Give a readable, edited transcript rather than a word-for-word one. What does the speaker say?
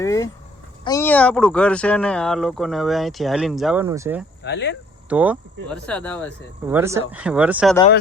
અહીંયા આપણું ઘર છે ને આ લોકોને હવે અહીંથી હાલીને જવાનું છે. હાલીન? તો વરસાદ આવે છે. વરસાદ આવે.